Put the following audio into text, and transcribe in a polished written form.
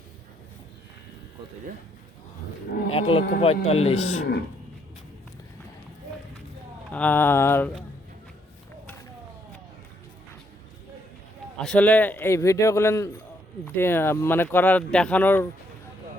কত রে? 1,45,000। আর আসলে এই ভিডিওগুলো মানে করার দেখানোর।